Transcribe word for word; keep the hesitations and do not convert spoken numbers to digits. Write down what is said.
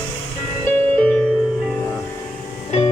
Ah.